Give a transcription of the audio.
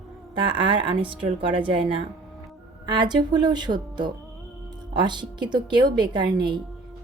তা আর আনইনস্টল করা যায় না। আজব হলেও সত্য, অশিক্ষিত কেউ বেকার নেই।